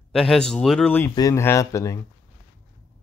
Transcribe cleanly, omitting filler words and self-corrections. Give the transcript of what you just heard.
That has literally been happening.